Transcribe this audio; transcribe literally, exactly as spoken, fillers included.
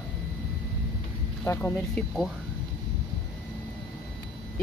Tá como ele ficou.